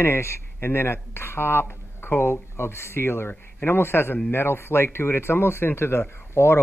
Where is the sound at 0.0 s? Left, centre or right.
Left.